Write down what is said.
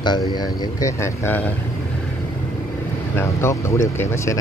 Từ những cái hạt nào tốt đủ điều kiện nó sẽ.